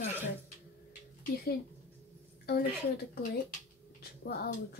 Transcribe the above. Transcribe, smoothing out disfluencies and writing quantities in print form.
You can. I want to show the glitch what I would.